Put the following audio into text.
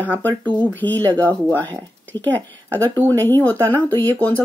यहाँ पर टू भी लगा हुआ है, ठीक है। अगर टू नहीं होता ना तो ये कौन सा